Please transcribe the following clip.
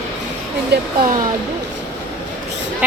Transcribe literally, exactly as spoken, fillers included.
എന്റെ പാതു.